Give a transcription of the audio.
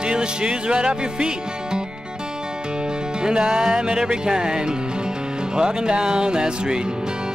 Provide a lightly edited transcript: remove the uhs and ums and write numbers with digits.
Steal the shoes right off your feet. And I met every kind walking down that street.